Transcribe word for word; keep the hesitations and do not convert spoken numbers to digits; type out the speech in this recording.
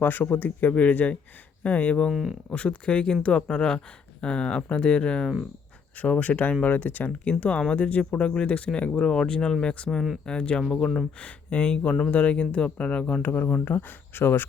পার্শ্ব প্রতিক্রিয়া বেড়ে যায়, হ্যাঁ, এবং ওষুধ খেয়েই কিন্তু আপনারা আপনাদের সহবাসে টাইম বাড়াতে চান। কিন্তু আমাদের যে প্রোডাক্টগুলি দেখছেন একবারে original Maxman jumbo condom, এই কন্ডম দ্বারাই কিন্তু আপনারা ঘন্টা পর ঘন্টা সহবাস।